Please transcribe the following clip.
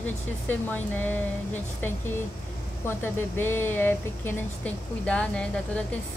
A gente ser mãe, né? A gente tem que, quando é bebê, é pequeno, a gente tem que cuidar, né? Dar toda a atenção.